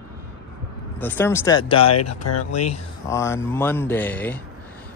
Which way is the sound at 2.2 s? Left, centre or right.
Left.